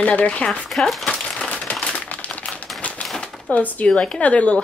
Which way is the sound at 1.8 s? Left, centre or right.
Left.